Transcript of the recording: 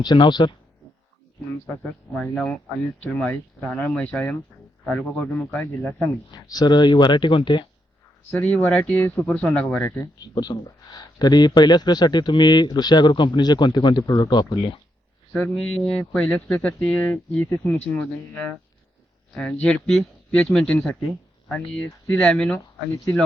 तुमचे नाव सर? नमस्कार सर, माझे नाव अनिल माळी, राहणार म्हैसाळयम, तालुका कवठेमहांकाळ, जिल्हा सांगली. सर, ही व्हरायटी कोणती? सर, ही variety super Sonaka variety. Super Sonaka. तरी पहिल्या स्प्रेसाठी तुम्ही ऋषी ॲग्रो कंपनीचे कोणते कोणते प्रोडक्ट वापरले? सर, मी पहिल्या स्प्रेसाठी ESS मशीनमधून ZP pH मेंटेनसाठी आणि सील ॲमिनो आणि सील.